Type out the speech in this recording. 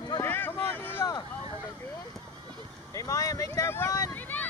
Come on, Mila. Hey, Maya, make that run.